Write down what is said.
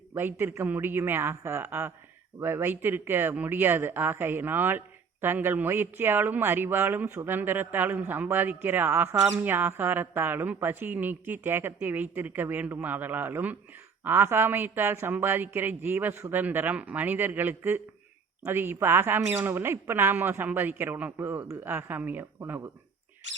வைத்திருக்க முடியுமே? வைத்திருக்க முடியாது. ஆகையினால் தங்கள் முயற்சியாலும் அறிவாலும் சுதந்திரத்தாலும் சம்பாதிக்கிற ஆகாமிய ஆகாரத்தாலும் பசி நீக்கி தேகத்தை வைத்திருக்க வேண்டுமாதலாலும் ஆகாமியத்தால் சம்பாதிக்கிற ஜீவ சுதந்திரம் மனிதர்களுக்கு அது இப்போ ஆகாமிய உணவுனா இப்போ நாம் சம்பாதிக்கிற உணவு, அது ஆகாமிய உணவு.